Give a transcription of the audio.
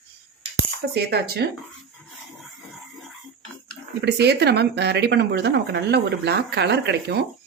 இப்போ சேர்த்தாச்சு. இப்படி சேர்த்து நம்ம ரெடி பண்ணும்பொழுது தான் நமக்கு நல்ல ஒரு பிளாக் கலர் கிடைக்கும்.